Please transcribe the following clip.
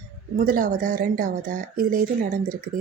முதலாவதா ரெண்டாவதா, இதில் எது நடந்திருக்குது?